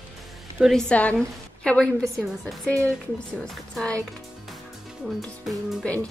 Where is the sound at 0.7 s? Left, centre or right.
Centre.